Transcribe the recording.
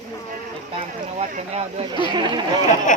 ติดตามธนวัฒน์ Channel ด้วยนะครับ